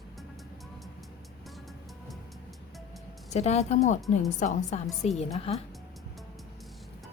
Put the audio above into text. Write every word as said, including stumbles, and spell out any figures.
จะได้ทั้งหมด หนึ่ง สอง สาม สี่ นะคะ